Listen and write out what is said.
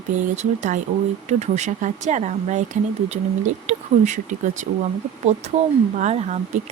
পেয়ে গেছিলো, তাই ও একটু ধোসা খাচ্ছে আর আমরা এখানে দুজনে মিলে একটু খুনসুটি করছি। ও আমাকে প্রথমবার হাম্পি।